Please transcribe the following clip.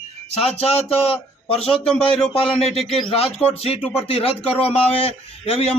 સાથ સાથ Parsottambhai રૂપાલાની ticket Rajkot seat ઉપરથી રદ કરવામાં આવે એવી.